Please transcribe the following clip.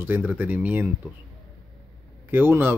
De entretenimientos que una